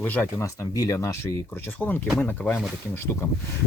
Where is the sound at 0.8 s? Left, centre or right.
Left.